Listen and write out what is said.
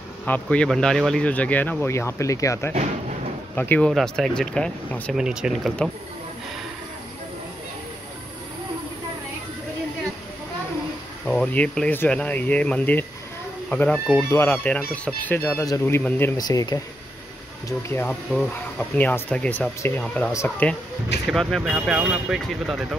आपको ये भंडारे वाली जो जगह है ना वो यहाँ पे लेके आता है। बाकी वो रास्ता एग्जिट का है, वहाँ से मैं नीचे निकलता हूँ। और ये प्लेस जो है ना, ये मंदिर अगर आप कोटद्वार आते हैं ना तो सबसे ज़्यादा ज़रूरी मंदिर में से एक है, जो कि आप अपनी आस्था के हिसाब से यहाँ पर आ सकते हैं। इसके बाद मैं यहाँ पे आऊँ, मैं आपको एक चीज़ बता देता हूँ।